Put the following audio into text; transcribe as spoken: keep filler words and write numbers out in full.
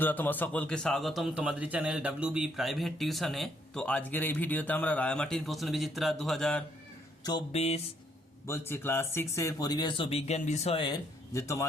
বন্ধুরা, তোমার সকলকে স্বাগতম তোমাদের channel W B private টিউশনে। তো আজকের এই ভিডিওতে আমরা রায়মার্টিন প্রশ্ন বিচিত্রা দু হাজার চব্বিশ বলছি ক্লাস সিক্সের পরিবেশ ও বিজ্ঞান বিষয়ের যে তোমার।